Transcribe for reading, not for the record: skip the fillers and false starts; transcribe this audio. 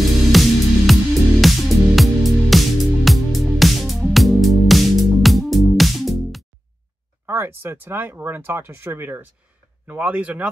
All right, so tonight we're going to talk distributors. And while these are nothing